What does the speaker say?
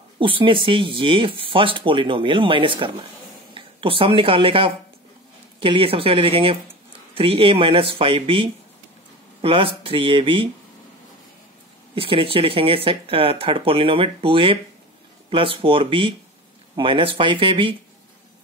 उसमें से ये first polynomial minus करना है। तो सम निकालने का के लिए सबसे पहले लिखेंगे 3a minus 5b plus 3ab, इसके नीचे लिखेंगे third polynomial 2a plus 4b minus 5ab।